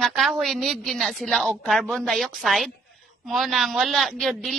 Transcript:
Kahoy need gyud na sila og carbon dioxide. Mo nang wala gyud dili.